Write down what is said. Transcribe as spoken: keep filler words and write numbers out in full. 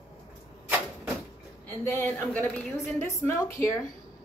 And then I'm gonna be using this milk here.